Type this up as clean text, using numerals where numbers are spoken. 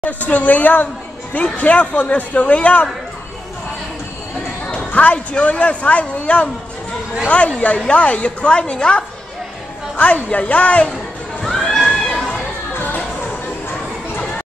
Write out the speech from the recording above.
Mr. Liam. Be careful, Mr. Liam. Hi, Julius. Hi, Liam. Ay, ay, ay. You're climbing up? Ay, ay, ay.